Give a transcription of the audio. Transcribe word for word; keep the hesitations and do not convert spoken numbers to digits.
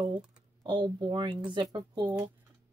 Old boring zipper pull.